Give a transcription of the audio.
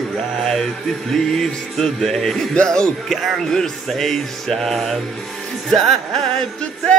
Right, it leaves today, no conversation. Time to